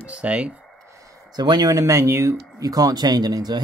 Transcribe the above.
Save. So when you're in a menu, you can't change anything. So